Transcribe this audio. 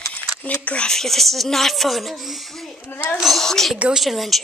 Nick Graffia, this is not fun. Okay, Ghost Adventure.